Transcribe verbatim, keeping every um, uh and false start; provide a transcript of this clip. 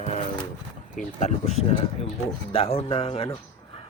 Yung talbos na, yung dahon ng ano.